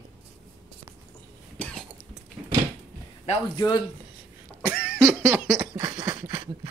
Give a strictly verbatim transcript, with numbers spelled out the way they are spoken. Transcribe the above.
That was good.